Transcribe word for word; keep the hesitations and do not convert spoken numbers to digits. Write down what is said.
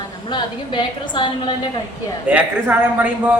നമ്മൾ അധികം ബേക്കറി സാധനങ്ങൾ തന്നെ കഴിക്കുക. ബേക്കറി സാധനം പറയുമ്പോ.